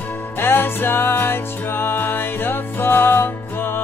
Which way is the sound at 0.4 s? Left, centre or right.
Left.